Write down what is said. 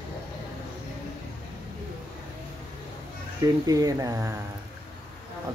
Trên kia là.